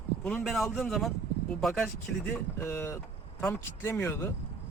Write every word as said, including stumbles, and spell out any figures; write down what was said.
Bunun ben aldığım zaman bu bagaj kilidi e, tam kilitlemiyordu.